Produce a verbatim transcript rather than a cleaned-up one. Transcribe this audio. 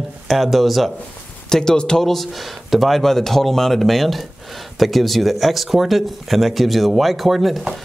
Add those up. Take those totals, divide by the total amount of demand. That gives you the x coordinate, and that gives you the y coordinate.